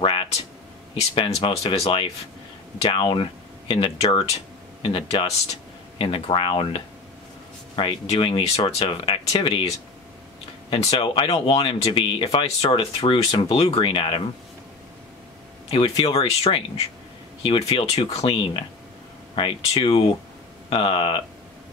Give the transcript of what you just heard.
Rat. He spends most of his life down in the dirt, in the dust, in the ground, right, doing these sorts of activities. And so I don't want him to be, if I sort of threw some blue-green at him, it would feel very strange. He would feel too clean, right? Too